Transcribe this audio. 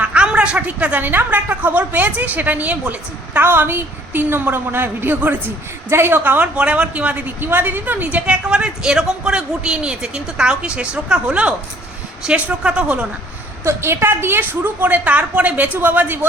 আমরা সঠিকটা জানি না, আমরা একটা খবর পেয়েছি সেটা নিয়ে বলেছি। তাও আমি 3 নম্বরে মনে হয় ভিডিও করেছি। যাই হোক, আমার পরে আবার কিমা দিদি তো নিজেকে একেবারে এরকম করে গুটিয়ে নিয়েছে, কিন্তু তাও কি শেষ রক্ষা হলো? শেষ রক্ষা তো হলো না। তো এটা দিয়ে শুরু করে তারপরে বেচু বাবাজি।